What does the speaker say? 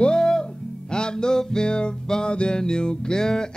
Whoa, have no fear for their nuclear.